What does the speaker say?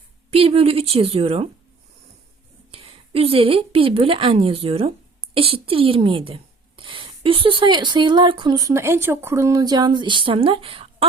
1 bölü 3 yazıyorum. Üzeri 1 bölü n yazıyorum. Eşittir 27. Üslü sayılar konusunda en çok kullanacağınız işlemler.